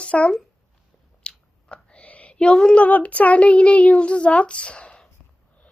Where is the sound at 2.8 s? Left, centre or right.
Left.